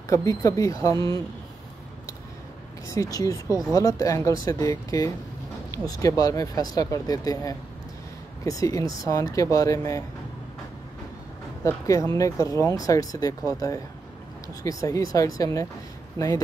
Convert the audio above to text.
कभी कभी हम किसी चीज़ को गलत एंगल से देख के उसके बारे में फ़ैसला कर देते हैं, किसी इंसान के बारे में, जबकि हमने एक रॉन्ग साइड से देखा होता है, उसकी सही साइड से हमने नहीं।